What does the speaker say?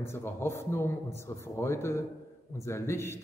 Unsere Hoffnung, unsere Freude, unser Licht.